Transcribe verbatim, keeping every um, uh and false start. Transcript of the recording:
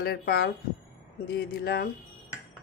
Pulp দিয়ে দিলাম।